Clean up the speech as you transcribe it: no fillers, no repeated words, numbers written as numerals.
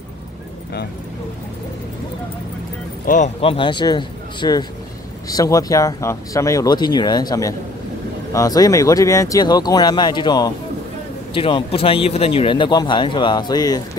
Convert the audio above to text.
嗯，哦，光盘是生活片儿啊，上面有裸体女人，上面啊，所以美国这边街头公然卖这种不穿衣服的女人的光盘是吧？所以。